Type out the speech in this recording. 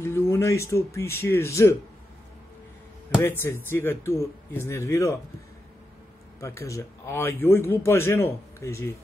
Ljuna i što piše Ž. Već se ciga tu iznervirao, pa kaže, a joj glupa ženo, kaže.